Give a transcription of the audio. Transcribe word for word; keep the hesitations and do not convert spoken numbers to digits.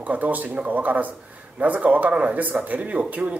僕はどうしていいのか分からず、なぜか分からないですが、テレビを急に。